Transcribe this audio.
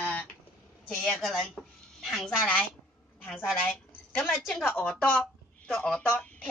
這一個人躺下來，躺下來，咁啊將個耳朵。